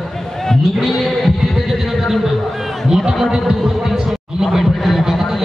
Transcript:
ᱞᱩᱜᱽᱲᱤ ᱵᱷᱤᱛᱤᱨ ᱛᱮ ᱡᱩᱫᱤ ᱯᱮ ᱫᱩᱲᱩᱵᱟ, मोटामोटी 200 300 हम लोग बैठने का मौका देंगे।